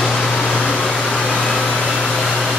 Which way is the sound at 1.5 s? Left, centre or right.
Centre.